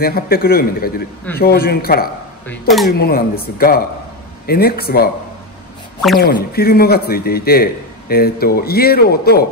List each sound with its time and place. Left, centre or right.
0.0 s a man's voice: left
6.1 s a man's voice: left